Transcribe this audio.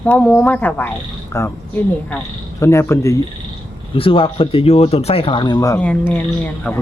หัวหมูมาถวาย ครับ อยู่นี่ค่ะ ส่วนใหญ่เพิ่นจะรู้สึกว่าเพิ่นจะอยู่ต้นไทรข้างหลังเนี่ยบ่ครับ แม่นแม่นแม่น ครับ